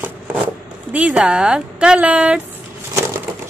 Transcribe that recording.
These are colors.